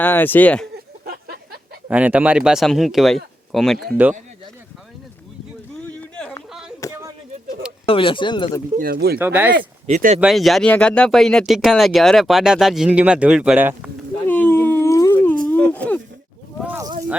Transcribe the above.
છે. અને તમારી ભાષામાં શું કહેવાય, કોમેન્ટ કરી દો. તો ગાઈસ, હિતેશભાઈ જારિયા ખાધા પછી એને તીખા લાગ્યા. અરે પાડા, તારી જિંદગીમાં ધૂળ પડે.